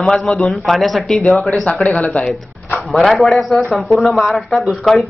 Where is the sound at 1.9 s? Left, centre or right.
Centre.